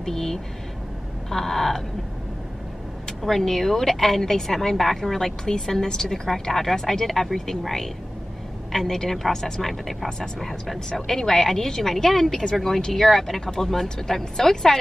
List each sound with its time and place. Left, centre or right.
0.0 s a woman's voice: centre
3.2 s a woman's voice: centre
10.0 s a woman's voice: centre